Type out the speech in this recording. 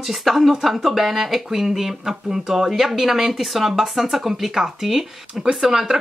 Ci stanno tanto bene e quindi appunto gli abbinamenti sono abbastanza complicati. Questa è un'altra.